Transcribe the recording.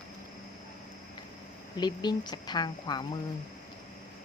ริบบิ้นจากทางขวามือ